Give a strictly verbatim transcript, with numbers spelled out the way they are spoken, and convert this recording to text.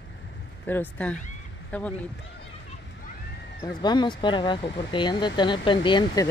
Pero está, está bonito. Pues vamos para abajo porque ya han de tener pendiente de